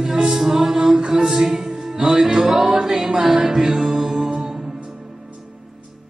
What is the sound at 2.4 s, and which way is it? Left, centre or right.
Music, centre.